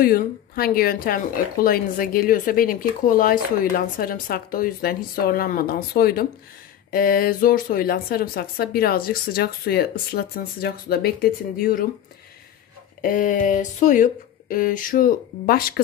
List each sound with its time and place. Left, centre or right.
0.0 s speech: left
13.0 s speech: left